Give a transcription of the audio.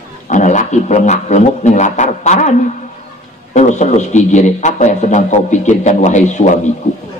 Ana laki pelengak-pelenguk ning latar parani. Elus-elus gigire, apa yang sedang kau pikirkan wahai suamiku?